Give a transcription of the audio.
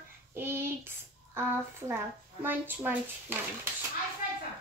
Eats a flower. Munch, munch, munch.